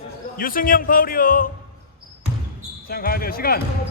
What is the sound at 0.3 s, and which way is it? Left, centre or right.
Speech, left.